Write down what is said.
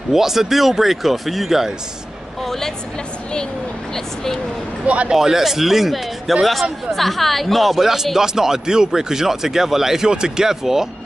What's a deal breaker for you guys? Oh, let's link. Let's link. What are the Oh, let's link. Yeah, but that's It's like, hi. No, but that's not a deal breaker because you're not together. Like if you're together,